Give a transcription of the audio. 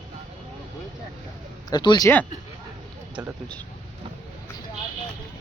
তুলছি, হ্যাঁ, জালটা তুলছি।